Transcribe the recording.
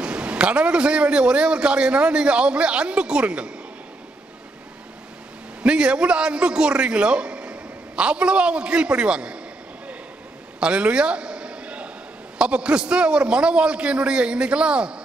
கணவர்கள் செய்ய வேண்டிய ஒரே ஒரு காரியம் என்னன்னா, நீங்க அவங்களே அன்பு கூறுங்கள். நீங்க எவ்வளவு அன்பு கூறுறீங்களோ அவ்வளவு அவங்க கீழ்ப்படிவாங்க. அல்லேலூயா. அப்ப கிறிஸ்துவ ஒரு மன வாழ்க்கையினுடைய இன்னைக்கெல்லாம்.